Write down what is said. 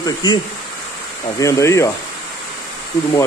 Aqui, tá vendo aí, ó? Tudo mole.